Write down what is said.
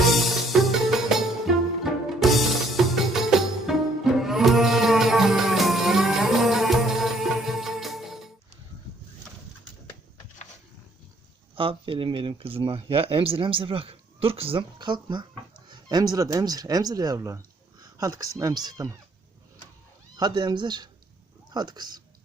Aferin benim kızıma. Ya emzir emzir bırak. Dur kızım, kalkma. Emzir hadi emzir. Emzir yavrular. Hadi kızım emzir, tamam. Hadi emzir. Hadi kızım.